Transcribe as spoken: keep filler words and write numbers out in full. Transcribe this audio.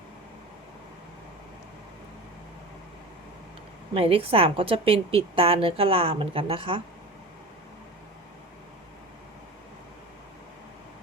หมายเลขสามก็จะเป็นปิดตาเนื้อกะลาเหมือนกันนะคะ